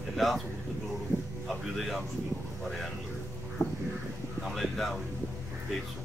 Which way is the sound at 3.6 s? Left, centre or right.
Left.